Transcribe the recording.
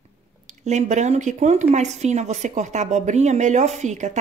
Lembrando que quanto mais fina você cortar a abobrinha, melhor fica, tá?